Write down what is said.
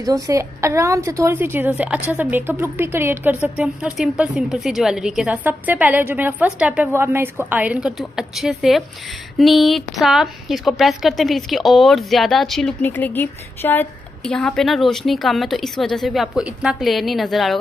चीज़ों से आराम से थोड़ी सी चीज़ों से अच्छा सा मेकअप लुक भी क्रिएट कर सकते हो और सिंपल सिंपल सी ज्वेलरी के साथ। सबसे पहले जो मेरा फर्स्ट स्टेप है वो अब मैं इसको आयरन करती हूँ अच्छे से, नीट सा इसको प्रेस करते हैं, फिर इसकी और ज़्यादा अच्छी लुक निकलेगी। शायद यहाँ पे ना रोशनी कम है तो इस वजह से भी आपको इतना क्लियर नहीं नज़र आ रहा होगा।